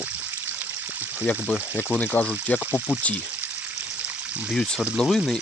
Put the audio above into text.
Якби, як вони кажуть, як по путі. Б'ють свердловини.